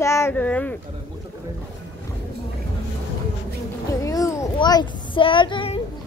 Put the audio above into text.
Saturn. Do you like Saturn?